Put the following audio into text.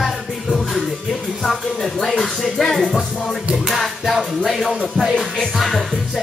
Gotta be losing it. If you talking that lame shit, you must wanna get knocked out and laid on the pavement. I'ma beat your